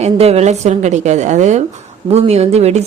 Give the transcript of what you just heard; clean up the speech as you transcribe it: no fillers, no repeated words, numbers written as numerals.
எந்த விளைச்சலும் கிடைக்காது. அது பூமி வந்து வெடிச்சு.